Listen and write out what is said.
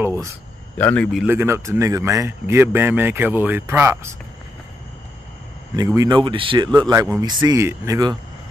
Followers. Y'all niggas be looking up to niggas, man. Give Bandman Kevo his props. Nigga, we know what the shit look like when we see it, nigga.